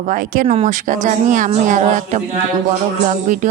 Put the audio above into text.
সবাইকে নমস্কার জানিয়ে আমি আরও একটা বড় ব্লগ ভিডিও।